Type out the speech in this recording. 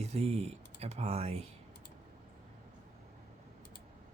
Easy Apply.